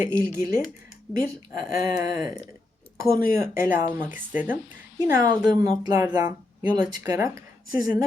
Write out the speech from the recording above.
İlgili bir konuyu ele almak istedim. Yine aldığım notlardan yola çıkarak sizinle.